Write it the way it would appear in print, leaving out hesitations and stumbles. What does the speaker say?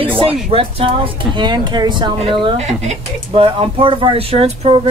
They say reptiles can carry salmonella, but on part of our insurance program.